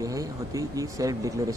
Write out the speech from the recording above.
होती की self declaration.